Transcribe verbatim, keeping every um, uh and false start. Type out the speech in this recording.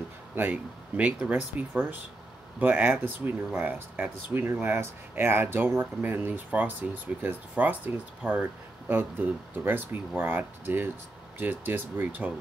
Like, make the recipe first, but add the sweetener last. Add the sweetener last. And I don't recommend these frostings because the frosting is the part of the, the recipe where I did just disagree totally.